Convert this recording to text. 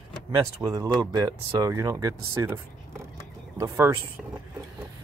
Messed with it a little bit, so you don't get to see the first.